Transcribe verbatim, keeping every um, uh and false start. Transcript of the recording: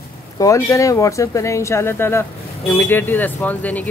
Call करें, WhatsApp करें, इंशाअल्लाह ताला इमीडिएटली रिस्पॉन्स देने की।